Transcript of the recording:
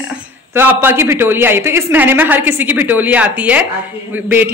तो अप्पा की भिटोली आई, तो इस महीने में हर किसी की भिटोली आती है। बेटी।